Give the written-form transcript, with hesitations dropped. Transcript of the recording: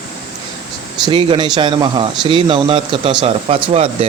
श्री गणेशाय नमः. श्री नवनाथ कथासार, पाचवा अध्याय.